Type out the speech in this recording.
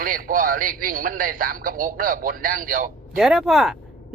เลขพ่อเลขวิ่งมันได้3กับ6เด้อบนอย่างเดียว เดี๋ยวนะพ่อ